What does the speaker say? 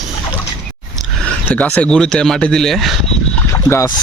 তো গাছের গুঁড়িতে মাটি দিলে গাছ।